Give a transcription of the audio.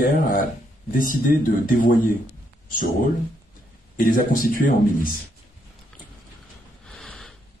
A décidé de dévoyer ce rôle et les a constitués en milices.